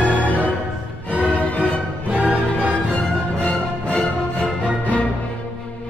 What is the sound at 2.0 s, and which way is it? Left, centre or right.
Music, right.